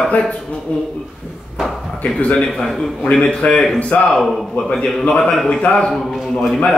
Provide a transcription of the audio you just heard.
Après, à quelques années, enfin, on les mettrait comme ça, on pourrait pas dire, on n'aurait pas le bruitage, on aurait du mal.